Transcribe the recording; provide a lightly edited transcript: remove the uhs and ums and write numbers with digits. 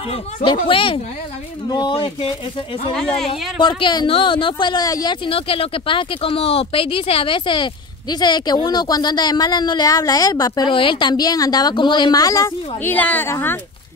Después. No, es que ese día. Porque no fue lo de ayer, sino que lo que pasa es que como Pey dice a veces, dice de que uno cuando anda de mala no le habla a él, va, pero él también andaba como de mala y la, ajá.